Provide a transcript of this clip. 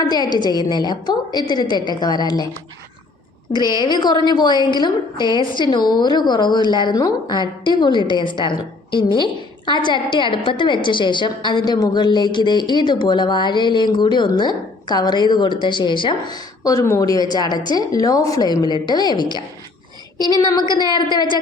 ആദ്യമായിട്ട് ചെയ്യുന്നില്ലേ, അപ്പോൾ ഇത്തിരി തെറ്റൊക്കെ വരാമല്ലേ. ഗ്രേവി കുറഞ്ഞു പോയെങ്കിലും ടേസ്റ്റിന് ഒരു കുറവുമില്ലായിരുന്നു, അടിപൊളി ടേസ്റ്റായിരുന്നു. ഇനി ആ ചട്ടി അടുപ്പത്ത് വെച്ച ശേഷം അതിന്റെ മുകളിലേക്ക് ഇതുപോലെ വാഴയിലയും കൂടി ഒന്ന് കവർ ചെയ്ത് കൊടുത്ത ശേഷം ഒരു മൂടി വെച്ച് അടച്ച് ലോ ഫ്ലെയിമിലിട്ട് വേവിക്കാം. ഇനി നമുക്ക് നേരത്തെ വെച്ച